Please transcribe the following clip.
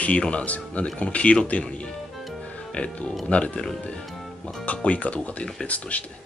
黄色なんですよ。なんでこの黄色っていうのに、慣れてるんで、まあ、かっこいいかどうかっていうのは別として。